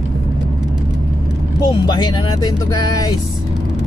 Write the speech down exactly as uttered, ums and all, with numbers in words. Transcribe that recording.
Bombahin na natin to guys.